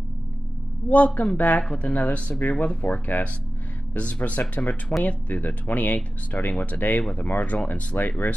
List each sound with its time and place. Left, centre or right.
0.8 s speech: left
1.6 s speech: left
3.9 s speech: left